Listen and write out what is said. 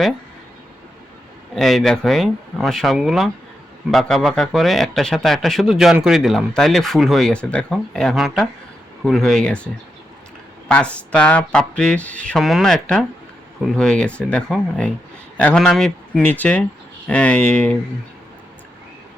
এই দেখো, এই আমার সবগুলো বাঁকা বাঁকা করে একটার সাথে একটা শুধু জয়েন করে দিলাম, তাইলে ফুল হয়ে গেছে। দেখো এখন একটা ফুল হয়ে গেছে, পাঁচটা পাপড়ির সমন্বয় একটা ফুল হয়ে গেছে। দেখো এই এখন আমি নিচে এই।